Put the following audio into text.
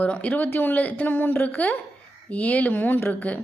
வரும். 21இல் எத்தனை 3 இருக்குது? 7 3 இருக்குது.